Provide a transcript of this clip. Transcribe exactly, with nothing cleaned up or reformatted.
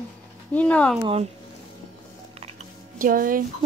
You know I'm going. Joey.